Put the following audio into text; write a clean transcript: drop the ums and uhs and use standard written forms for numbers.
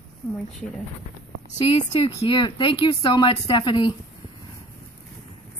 Muy chida. She's too cute. Thank you so much, Stephanie.